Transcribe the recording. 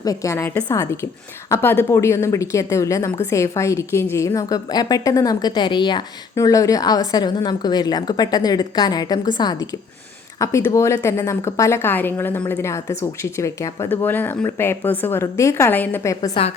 വെക്കാനായിട്ട് സാധിക്കും. അപ്പോൾ അത് പൊടിയൊന്നും പിടിക്കത്തുമില്ല, നമുക്ക് സേഫായി ഇരിക്കുകയും ചെയ്യും. നമുക്ക് പെട്ടെന്ന് നമുക്ക് തിരയാനുള്ള ഒരു അവസരമൊന്നും നമുക്ക് വരില്ല, നമുക്ക് പെട്ടെന്ന് എടുക്കാനായിട്ട് നമുക്ക് സാധിക്കും. അപ്പോൾ ഇതുപോലെ തന്നെ നമുക്ക് പല കാര്യങ്ങളും നമ്മളിതിനകത്ത് സൂക്ഷിച്ച് വെക്കാം. അപ്പോൾ അതുപോലെ നമ്മൾ പേപ്പേഴ്സ് വെറുതെ കളയുന്ന പേപ്പേഴ്സ്.